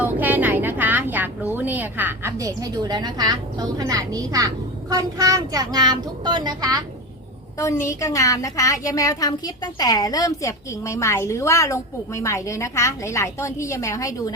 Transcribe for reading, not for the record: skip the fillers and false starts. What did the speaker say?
แค่ไหนนะคะ อยากรู้เนี่ยค่ะ อัปเดตให้ดูแล้วนะคะโตขนาดนี้ค่ะ ค่อนข้างจะงามทุกต้นนะคะ ต้นนี้ก็งามนะคะยายแมวทำคลิปตั้งแต่เริ่มเสียบกิ่งใหม่ๆ หรือว่าลงปลูกใหม่ๆเลยนะคะ หลายๆ ต้นที่ยายแมวให้ดู